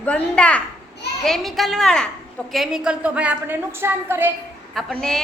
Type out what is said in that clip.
ગંદા, કેમિકલ વાળા. તો કેમિકલ તો ભાઈ આપણને નુકસાન કરે આપણને.